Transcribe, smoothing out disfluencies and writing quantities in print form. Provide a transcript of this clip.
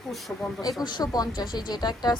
2150। 2150। এই যেটা একটা।